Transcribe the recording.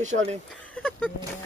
Shani.